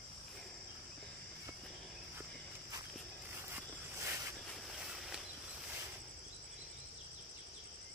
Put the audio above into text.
(no speech)